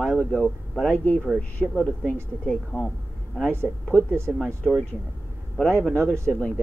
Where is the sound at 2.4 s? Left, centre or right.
Centre.